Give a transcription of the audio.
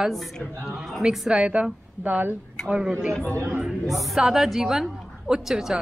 Mix रायता, दाल और रोटी। सादा जीवन उच्च विचार।